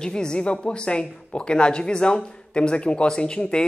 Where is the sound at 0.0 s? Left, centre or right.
Centre.